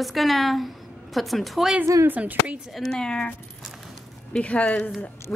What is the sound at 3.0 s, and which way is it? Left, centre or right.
Speech, centre.